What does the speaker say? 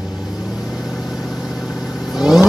(no speech)